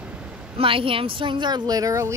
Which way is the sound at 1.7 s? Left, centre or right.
Right.